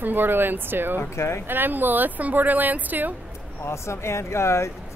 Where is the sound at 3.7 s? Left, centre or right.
Left.